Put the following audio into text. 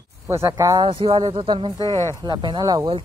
Pues acá sí vale totalmente la pena la vuelta.